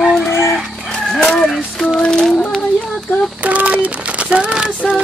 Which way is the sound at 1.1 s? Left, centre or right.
Centre.